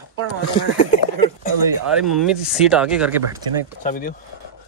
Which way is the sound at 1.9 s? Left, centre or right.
Centre.